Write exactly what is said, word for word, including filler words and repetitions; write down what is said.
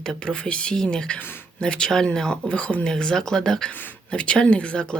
Професійних навчально-виховних закладах, навчальних закладах.